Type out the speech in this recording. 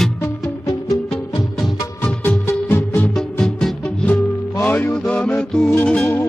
Ayúdame tú.